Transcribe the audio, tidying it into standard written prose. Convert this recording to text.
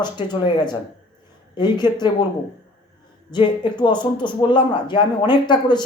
ষষ্ঠে চলে গেছেন। এই ক্ষেত্রে বলবো যে একটু অসন্তোষ বললাম না যে আমি অনেকটা করেছি।